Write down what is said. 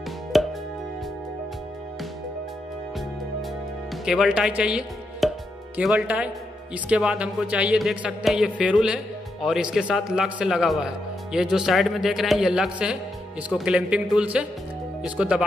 Cable tie चाहिए, cable tie. इसके बाद हमको चाहिए, देख सकते हैं ये फेरुल है और इसके साथ लक्स लगा हुआ है। ये जो साइड में देख रहे हैं ये लक्स है, इसको क्लैंपिंग टूल से इसको दबा।